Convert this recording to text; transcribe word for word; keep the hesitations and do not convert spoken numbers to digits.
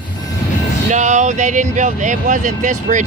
No, they didn't build, it wasn't this bridge.